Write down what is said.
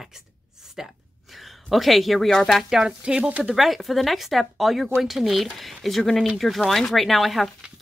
Next step. Okay, here we are back down at the table for the next step. All you're going to need is you're going to need your drawings. Right now I have